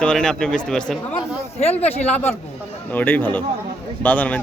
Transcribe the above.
পারেন, আপনি বেচতে পারছেন। আমার সেল বেশি, লাভ অল্প। ওটাই ভালো বাজার।